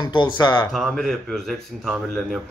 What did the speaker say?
Olsa. Tamir yapıyoruz. Hepsinin tamirlerini yapıyoruz.